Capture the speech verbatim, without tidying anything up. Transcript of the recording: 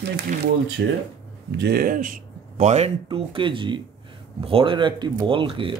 কি বলছে যে point two KG ভরের একটি বলকে।